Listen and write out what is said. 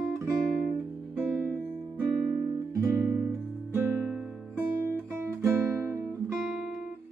(no speech)